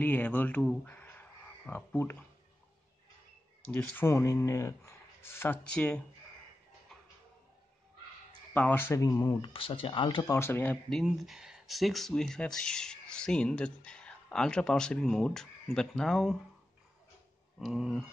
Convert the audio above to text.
Able to put this phone in such a power saving mode, such a ultra power saving. In 6 we have seen that ultra power saving mode, but now.